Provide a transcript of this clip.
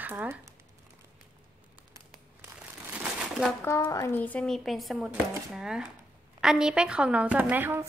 คะ แล้วก็อันนี้จะมีเป็นสมุดโน้ตนะ อันนี้เป็นของน้องจากแม่ฮ่อง